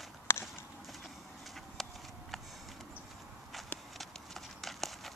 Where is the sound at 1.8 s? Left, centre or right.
Centre.